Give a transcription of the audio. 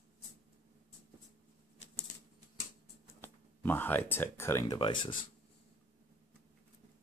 My high-tech cutting devices.